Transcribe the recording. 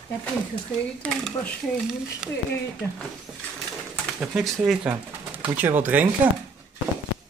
Ik heb niet gegeten, ik was geen niets te eten. Je hebt niks te eten. Moet je wat drinken?